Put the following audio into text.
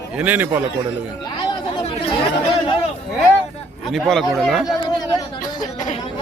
ఎన్ని పాల కోడలు? ఎన్ని పాల కోడలు?